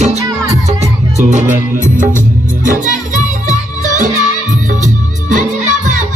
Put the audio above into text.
संतुलन.